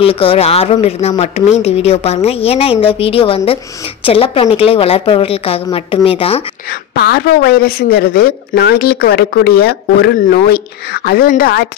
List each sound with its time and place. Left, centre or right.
0.0 s speech: left
7.0 s speech: left